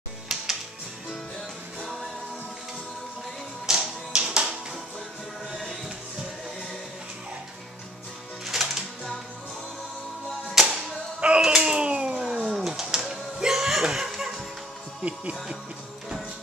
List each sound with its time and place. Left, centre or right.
0.3 s music: centre
3.6 s tap: centre
5.5 s music: centre
8.5 s music: centre
10.5 s music: centre
11.1 s a sound: right
12.2 s cat: centre
12.6 s a sound: centre
13.9 s music: centre
15.0 s music: right